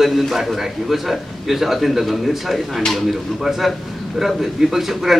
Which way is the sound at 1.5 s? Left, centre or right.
Centre.